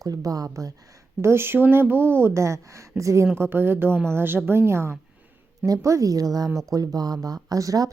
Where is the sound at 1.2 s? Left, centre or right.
Right.